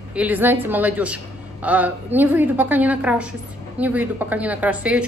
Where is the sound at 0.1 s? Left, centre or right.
Centre.